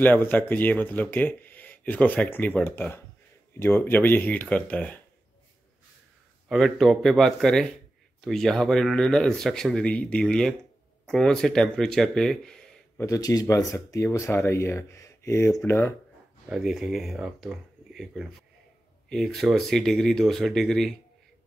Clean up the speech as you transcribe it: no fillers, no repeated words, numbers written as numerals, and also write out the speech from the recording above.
Level तक ये मतलब कि इसको इफेक्ट नहीं पड़ता जो जब ये हीट करता है। अगर टॉप पे बात करें तो यहाँ पर इन्होंने ना इंस्ट्रक्शन दी हुई है कौन से टेम्परेचर पे मतलब चीज़ बन सकती है, वो सारा ही है। ये अपना देखेंगे आप तो एक minute, 180 degree, 200 degree.